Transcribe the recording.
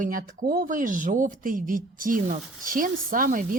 Винятковий жовтий відтінок. Чим саме він